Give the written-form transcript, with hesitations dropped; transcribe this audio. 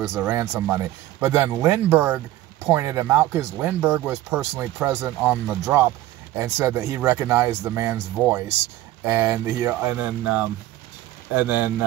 Was the ransom money. But then Lindbergh pointed him out because Lindbergh was personally present on the drop and said that he recognized the man's voice, and then.